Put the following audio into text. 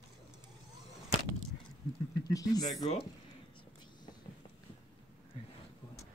That cool?